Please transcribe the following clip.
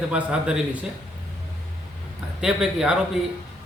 તપાસ હાથ ધરેલી છે. તે પૈકી આરોપી